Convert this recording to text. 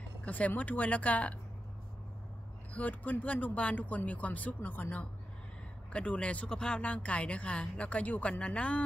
กาแฟหมดถ้วยแล้วก็ เฮิดเพื่อนๆ ทุกบ้านทุกคนมีความสุขเนาะค่ะเนาะ ก็ดูแลสุขภาพร่างกายด้วยค่ะ แล้วก็อยู่กันนานๆ